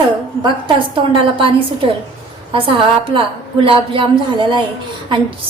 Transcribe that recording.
बघताच तोंडाला पाणी सुटेल असा हा आपला गुलाबजाम झालेला आहे. आणि.